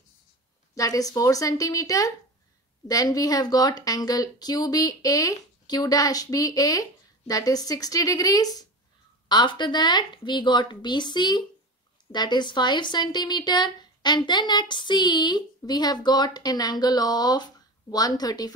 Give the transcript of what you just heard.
that is 4 centimeter. Then we have got angle QBA, Q dash BA, that is 60 degrees. After that we got BC, that is 5 centimeter. And then at C we have got an angle of 135.